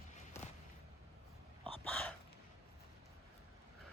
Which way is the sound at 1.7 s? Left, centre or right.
Centre.